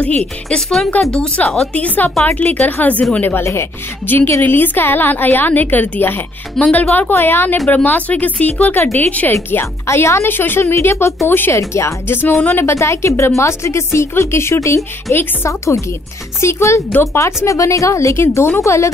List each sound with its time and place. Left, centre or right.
0.0 s speech: left
0.7 s speech: centre
1.7 s a woman's voice: left
9.8 s speech: left
10.2 s a woman's voice: left
10.6 s a woman's voice: left
11.5 s speech: left